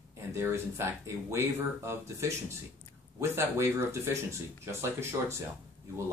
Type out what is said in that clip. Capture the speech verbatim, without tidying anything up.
And there is in fact a waiver of deficiency. With that waiver of deficiency, just like a short sale, you will